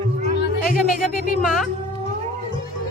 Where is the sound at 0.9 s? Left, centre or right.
Left.